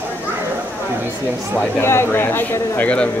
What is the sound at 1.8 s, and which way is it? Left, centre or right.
Speech, left.